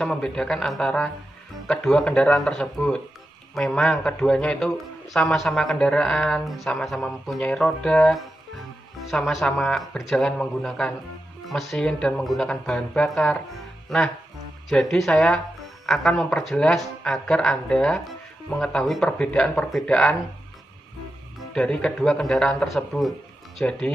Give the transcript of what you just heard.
Membedakan antara kedua kendaraan tersebut. Memang keduanya itu sama-sama kendaraan, sama-sama mempunyai roda, sama-sama berjalan menggunakan mesin dan menggunakan bahan bakar. Nah, jadi saya akan memperjelas agar Anda mengetahui perbedaan-perbedaan dari kedua kendaraan tersebut. Jadi